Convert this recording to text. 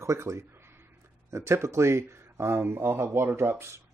quickly. Now, typically, I'll have water drops.